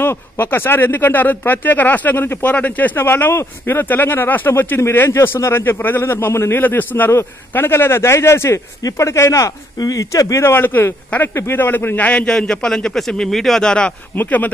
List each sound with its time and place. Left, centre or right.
0.0 s speech: left
9.8 s speech: left
10.4 s a man's voice: left; by 13.9 s centre
14.1 s speech: left